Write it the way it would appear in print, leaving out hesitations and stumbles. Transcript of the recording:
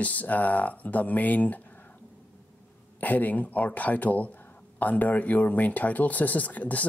The main heading or title under your main title. So this is